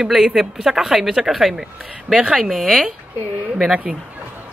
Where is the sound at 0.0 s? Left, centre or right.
Centre.